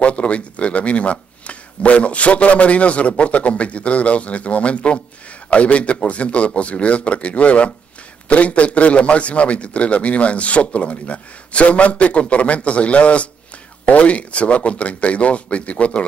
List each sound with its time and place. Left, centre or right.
0.0 s speech: left